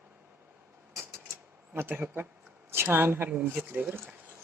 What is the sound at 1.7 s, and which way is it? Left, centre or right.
Speech, right.